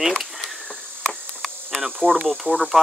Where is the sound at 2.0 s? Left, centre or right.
Right.